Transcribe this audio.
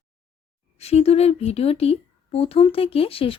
সিঁদুরের ভিডিওটি প্রথম থেকে শেষ।